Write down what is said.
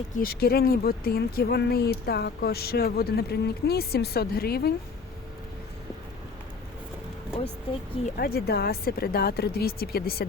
Такі шкіряні ботинки, вони також водонепроникні, 700 гривень. Ось такі адідаси, Predator 250.